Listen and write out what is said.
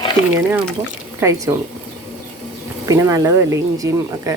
ഇങ്ങനെ ആകുമ്പോൾ കഴിച്ചോളും. പിന്നെ നല്ലതല്ലേ ഇഞ്ചിയും ഒക്കെ.